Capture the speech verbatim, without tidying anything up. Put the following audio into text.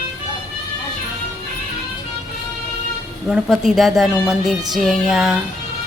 ગણપતિ દાદાનું મંદિર છે અહીંયા.